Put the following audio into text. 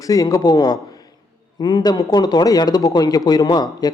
எங்கே போவோம்? இந்த முக்கோணத்தோட இடது பக்கம் இங்கே போயிருமா?